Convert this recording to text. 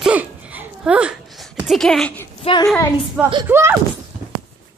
Oh, I think I found a hiding spot. Whoa!